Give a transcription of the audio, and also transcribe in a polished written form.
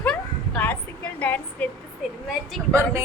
Classical dance with cinematic dance.